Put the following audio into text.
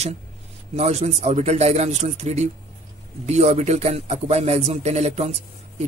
Now students, orbital diagram students, 3D d orbital can occupy maximum 10 electrons.